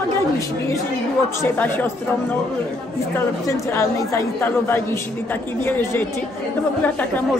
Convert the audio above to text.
Pomagaliśmy, jeżeli było trzeba siostrom, no, w centralnej zainstalowaliśmy takie wiele rzeczy, no bo była taka możliwość.